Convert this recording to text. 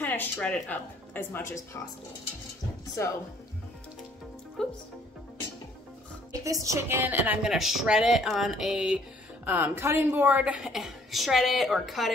Kind of shred it up as much as possible. So, oops. Take this chicken and I'm gonna shred it on a cutting board, shred it or cut.